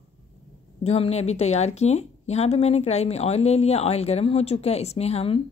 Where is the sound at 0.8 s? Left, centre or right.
Left.